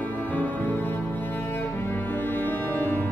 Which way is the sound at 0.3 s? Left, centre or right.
Left.